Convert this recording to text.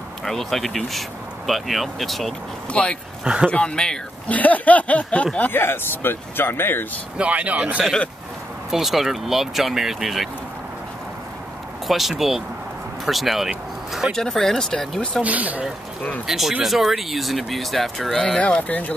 I look like a douche, but you know, it's sold. Like John Mayer. Yes, but John Mayer's. No, I know, I'm saying. Full disclosure, love John Mayer's music. Questionable personality. Or Jennifer Aniston. He was so mean to her. And she was already used and abused after. I know, after Angelina.